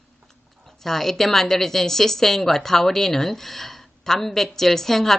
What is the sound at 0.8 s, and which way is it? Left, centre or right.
A woman's voice, centre.